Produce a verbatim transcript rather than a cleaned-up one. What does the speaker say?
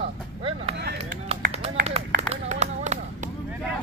Buena. Buena, buena, buena, buena.